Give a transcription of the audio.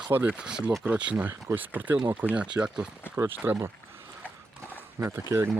Ходить сідло, коротше, на якогось спортивного коня, чи як то, коротше, треба не таке, як.